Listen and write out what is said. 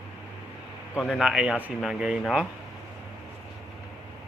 ကွန်တိန်နာအိမ်ယာစီမံကိန်းနော်။